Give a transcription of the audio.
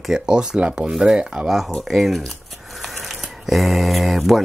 Que os la pondré abajo en...